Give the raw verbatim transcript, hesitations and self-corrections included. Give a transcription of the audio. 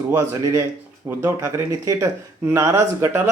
सुरुवात झालेली आहे. उद्धव ठाकरेंनी थेट नाराज गटाला.